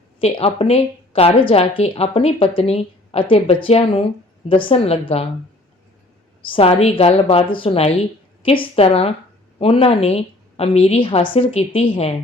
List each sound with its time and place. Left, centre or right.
0.2 s speech: left
6.5 s speech: left